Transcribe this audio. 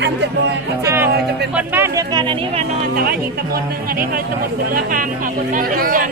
คนบ้านเดียวกันอันนี้วานอนแต่ว่าอีกตำบลหนึ่งอันนี้เขาตำบลกุเรือคำค่ะคนบ้านเดียวกัน